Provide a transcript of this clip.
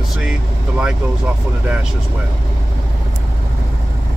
See, the light goes off on the dash as well.